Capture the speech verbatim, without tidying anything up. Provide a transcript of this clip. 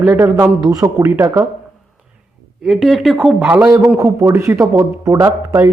ট্যাবলেটের দাম দুশো কুড়ি টাকা। এটি একটি খুব ভালো এবং খুব পরিচিত প্রোডাক্ট, তাই।